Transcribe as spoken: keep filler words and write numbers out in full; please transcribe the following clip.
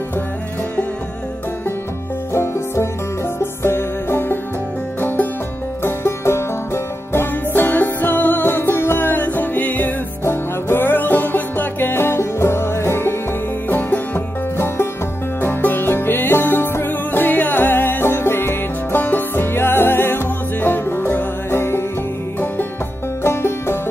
Have the sweetest scent. Once I saw through eyes of youth, my world was black and white. But looking through the eyes of age, I see I wasn't right.